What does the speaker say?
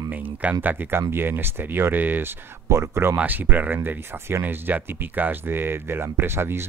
Me encanta que cambien exteriores por cromas y prerrenderizaciones ya típicas de la empresa Disney.